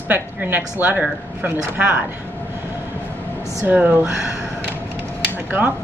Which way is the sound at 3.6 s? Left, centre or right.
Right.